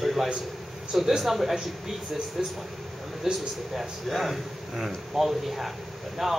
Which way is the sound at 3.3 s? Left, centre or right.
Centre.